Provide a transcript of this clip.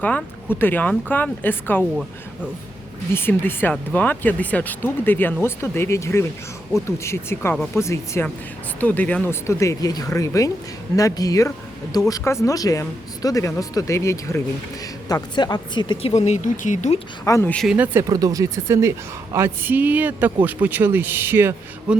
Хуторянка СКО 82, 50 штук, 99 гривень. Отут ще цікава позиція. 199 гривень. Набір, дошка з ножем 199 гривень. Так, це акції такі, вони йдуть і йдуть. А ну що і на це продовжується. Це не... А ці також почали ще. Вони.